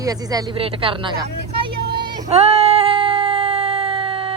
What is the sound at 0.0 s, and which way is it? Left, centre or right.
Speech, centre.